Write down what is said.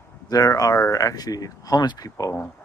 There are actually homeless people.